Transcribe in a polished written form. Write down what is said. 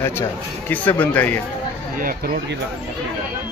अच्छा, किससे बनता है ये? ये अखरोट की लकड़ी।